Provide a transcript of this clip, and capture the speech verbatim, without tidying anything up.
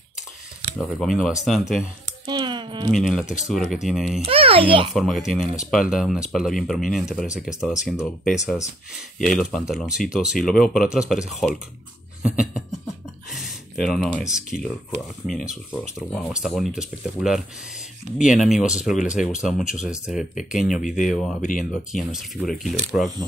Lo recomiendo bastante. Miren la textura que tiene ahí. Miren la forma que tiene en la espalda. Una espalda bien prominente. Parece que ha estado haciendo pesas. Y ahí los pantaloncitos. Si lo veo por atrás parece Hulk. Pero no es Killer Croc. Miren su rostro. Wow, está bonito, espectacular. Bien, amigos, espero que les haya gustado mucho este pequeño video abriendo aquí a nuestra figura de Killer Croc.